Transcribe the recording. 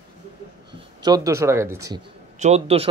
1400 টাকায় দিচ্ছি, 1400।